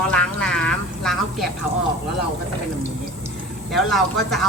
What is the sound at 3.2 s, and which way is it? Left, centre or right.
Speech, centre.